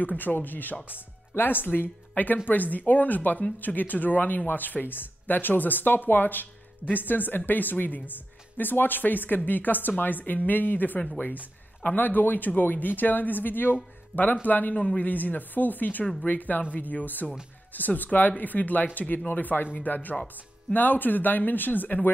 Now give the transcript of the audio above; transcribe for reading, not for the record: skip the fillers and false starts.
Control G-Shocks. Lastly, I can press the orange button to get to the running watch face. That shows a stopwatch, distance and pace readings. This watch face can be customized in many different ways. I'm not going to go in detail in this video, but I'm planning on releasing a full feature breakdown video soon, so subscribe if you'd like to get notified when that drops. Now to the dimensions and where